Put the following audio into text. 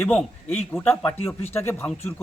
এবং এই গোটা পার্টি অফিসটাকে ভাঙচুর।